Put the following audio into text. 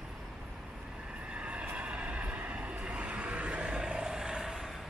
(no speech)